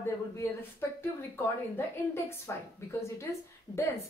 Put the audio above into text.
There will be a respective record in the index file because it is dense.